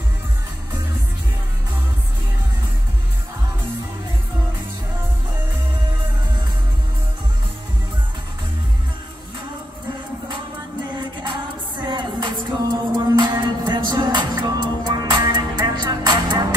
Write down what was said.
Let's go on that adventure. Go on that adventure.